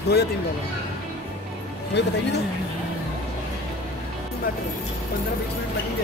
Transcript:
2 या 3 बाबा मुझे पता ही नहीं था। 15-20 मिनट लगेंगे।